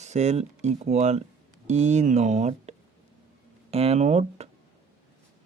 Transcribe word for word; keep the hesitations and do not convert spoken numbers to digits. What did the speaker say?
Cell equal E naught anode.